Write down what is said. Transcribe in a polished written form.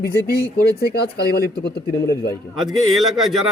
BJP করেছে কাজ কালিমালিপ্ত করতে তৃণমূলের জয়কে। আজকে এই এলাকায় যারা